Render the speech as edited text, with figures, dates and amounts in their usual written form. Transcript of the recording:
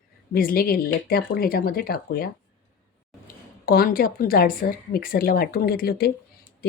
भिजले गेलेले आहेत, ते आपण ह्याच्यामध्ये टाकूया. कॉर्न जे आपण जाडसर मिक्सरला वाटून घेतले होते ते.